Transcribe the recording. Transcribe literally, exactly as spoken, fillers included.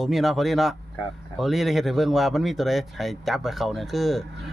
มีเนาะพอดีเนาะ ครับครับ พอลี่เลยเฮ็ดให้เบิ่งว่ามันมีตัวใดให้จับไปเข้าเนี่ยคือ